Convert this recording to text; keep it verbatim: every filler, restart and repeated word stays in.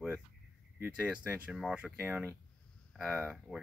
With U T Extension Marshall County. Uh, we're